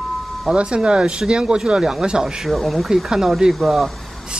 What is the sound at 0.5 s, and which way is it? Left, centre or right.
Speech, right.